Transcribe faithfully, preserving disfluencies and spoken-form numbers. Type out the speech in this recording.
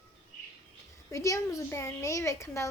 Videomuzu beğenmeyi ve kanalımıza